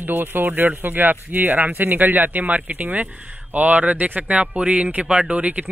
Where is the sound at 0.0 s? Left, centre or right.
Right.